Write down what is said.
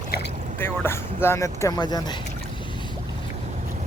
तेवढं जाण्यात काय मजा नाही.